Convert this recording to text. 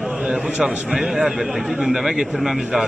Bu çalışmayı elbette ki gündeme getirmemiz lazım.